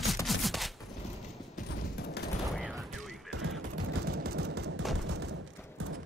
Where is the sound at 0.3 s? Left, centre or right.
Centre.